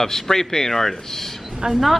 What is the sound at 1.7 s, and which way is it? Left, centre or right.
Speech, centre.